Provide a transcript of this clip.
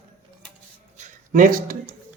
Next.